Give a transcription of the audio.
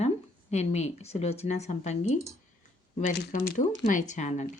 నేను మీ Sulochana Sampangi. Welcome to my channel.